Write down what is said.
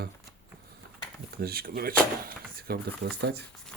Книжечка, до речі, цікаво буде полистати.